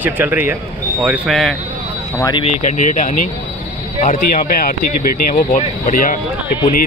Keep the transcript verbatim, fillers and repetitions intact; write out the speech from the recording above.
चल रही है और इसमें हमारी भी कैंडिडेट है अनी, आरती यहाँ पे, आरती की बेटी है, वो बहुत बढ़िया। पुनीत।